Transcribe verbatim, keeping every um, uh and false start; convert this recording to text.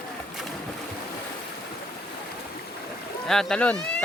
Ayan, talon.